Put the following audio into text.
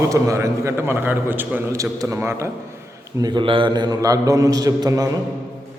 ఆగుతున్నారు. ఎందుకంటే మన కాడికి వచ్చిపోయిన వాళ్ళు చెప్తున్న మాట మీకు నేను లాక్డౌన్ నుంచి చెప్తున్నాను.